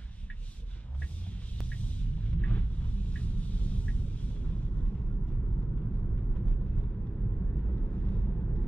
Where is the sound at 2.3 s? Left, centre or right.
Left.